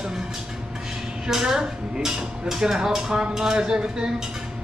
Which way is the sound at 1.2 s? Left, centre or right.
Centre.